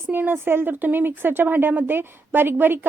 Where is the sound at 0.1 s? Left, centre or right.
Right.